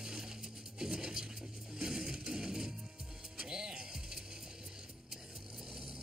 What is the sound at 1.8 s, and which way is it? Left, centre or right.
Music, centre.